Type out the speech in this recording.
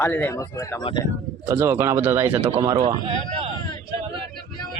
હાલી જાય મસ્ત એટલા માટે. તો જો ઘણા બધા જાય છે ધક્કો મારવા.